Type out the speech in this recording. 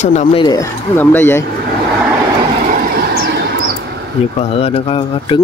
Sao nằm đây để nó nằm đây vậy? Giờ coi thử nó có trứng.